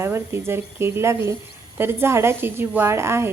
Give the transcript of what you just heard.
वरती जर कीड लागली तर झाडाची जी वाढ आहे.